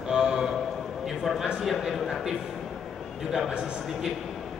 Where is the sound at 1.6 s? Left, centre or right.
Centre.